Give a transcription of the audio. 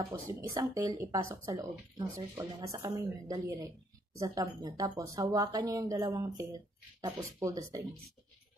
Tapos, yung isang tail, ipasok sa loob ng circle na nasa kamay nyo, daliri, sa thumb nyo. Tapos, hawakan nyo yung dalawang tail, tapos pull the strings.